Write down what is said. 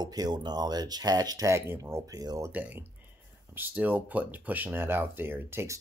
Pill knowledge, hashtag Emerald Pill. Okay. I'm still pushing that out there. It takes